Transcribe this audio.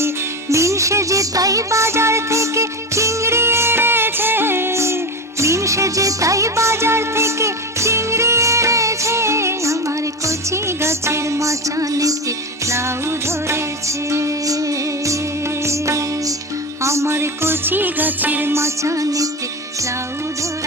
মিনসে যে তাই বাজার থেকে চিংড়ি এনেছে, মিনসে যে তাই বাজার থেকে চিংড়ি এনেছে, আমার কচি গাছের মাচানেতে লাউ ধরেছে, আমার কচি গাছের মাচানেতে লাউ ধরেছে।